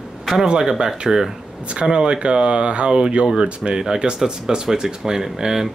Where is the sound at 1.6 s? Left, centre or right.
Right.